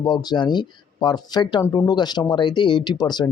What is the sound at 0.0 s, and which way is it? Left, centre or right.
Speech, centre.